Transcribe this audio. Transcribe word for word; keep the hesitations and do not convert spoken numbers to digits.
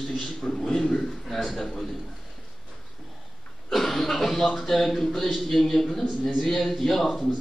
Tegishli bir muhim bir narsa deb o'ylayman. Allohga tavakkul qilish degan gapni biz nazariyada degan vaqtimizda.